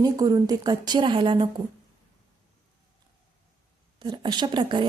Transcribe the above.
जेणेकरून ते कच्चे राहायला नको. तर अशा प्रकारे.